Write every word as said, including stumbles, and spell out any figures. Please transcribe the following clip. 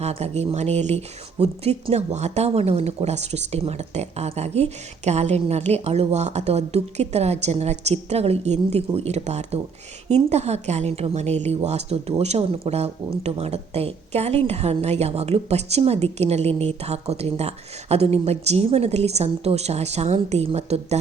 ಹಾಗಾಗಿ ಮನೆಯಲ್ಲಿ ಉದ್ವಿಗ್ನ ವಾತಾವರಣವನ್ನು ಕೂಡ ಸೃಷ್ಟಿ ಮಾಡುತ್ತೆ. ಹಾಗಾಗಿ ಕ್ಯಾಲೆಂಡರ್ನಲ್ಲಿ ಅಳುವ ಅಥವಾ ದುಃಖಿತರ ಜನರ ಚಿತ್ರಗಳು ಎಂದಿಗೂ ಇರಬಾರ್ದು. ಇಂತಹ ಕ್ಯಾಲೆಂಡರ್ ಮನೆಯಲ್ಲಿ ವಾಸ್ತು ದೋಷವನ್ನು ಕೂಡ ಉಂಟು ಮಾಡುತ್ತೆ. ಕ್ಯಾಲೆಂಡರನ್ನು ಯಾವಾಗಲೂ ಪಶ್ಚಿಮ ದಿಕ್ಕಿನಲ್ಲಿ ನೇತು ಹಾಕೋದ್ರಿಂದ ಅದು ನಿಮ್ಮ ಜೀವನದಲ್ಲಿ ಸಂತೋಷ, ಶಾಂತಿ ಮತ್ತು ಧನ.